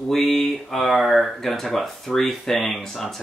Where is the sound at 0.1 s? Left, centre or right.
Centre.